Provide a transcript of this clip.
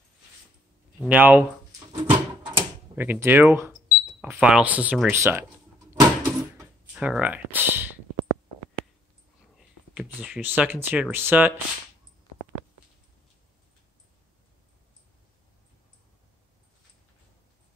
Now we can do a final system reset. Alright. Give this a few seconds here to reset.